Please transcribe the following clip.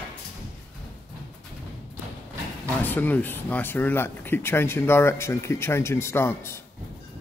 Nice and loose, nice and relaxed. Keep changing direction, keep changing stance.